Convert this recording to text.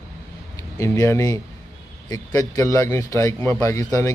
ઇન્ડિયાની એક જ કલાકની સ્ટ્રાઇકમાં પાકિસ્તાને.